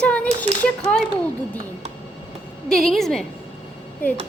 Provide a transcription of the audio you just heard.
Tane şişe kayboldu deyin. Dediniz mi? Evet.